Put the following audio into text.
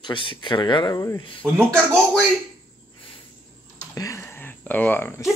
Pues si cargara, güey. Pues no cargó, güey. No mames. ¿Qué?